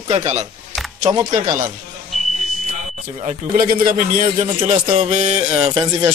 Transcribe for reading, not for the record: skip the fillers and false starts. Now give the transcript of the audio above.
চমৎকার কালার, চমৎকার কালার। এগুলো কিন্তু আপনি নিয়ে জন্য চলে আসতে হবে ফ্যান্সি।